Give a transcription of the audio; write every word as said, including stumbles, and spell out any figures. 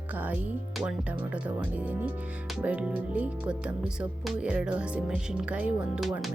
ಕಾಯಿ, ಒಂದು ಟೊಮೆಟೊ ತೊಗೊಂಡಿದ್ದೀನಿ, ಬೆಳ್ಳುಳ್ಳಿ, ಕೊತ್ತಂಬರಿ ಸೊಪ್ಪು, ಎರಡು ಹಸಿಮೆಣ್ಸಿನ್ಕಾಯಿ, ಒಂದು ಒಣಮೆಣಸಿನ್ಕಾಯಿ.